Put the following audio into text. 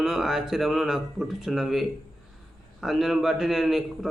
ఆశ్చర్యములు నాకు పుట్టుచున్నవి. అందును బట్టి నేను నీకు.